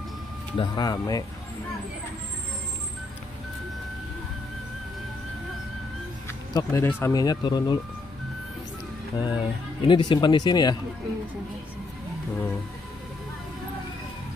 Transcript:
Udah rame. Cok Dede Samianya turun dulu. Nah, ini disimpan di sini ya.